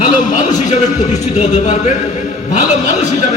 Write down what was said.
ভালো মানুষ হিসাবে প্রতিষ্ঠিত হতে পারবেন, ভালো মানুষ হিসাবে।